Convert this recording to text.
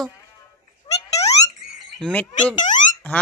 मिट्टू।